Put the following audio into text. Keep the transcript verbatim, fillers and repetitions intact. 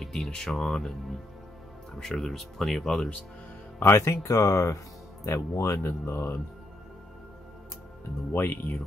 Like Dina Sean, and I'm sure there's plenty of others. I think uh, that one in the in the white uniform.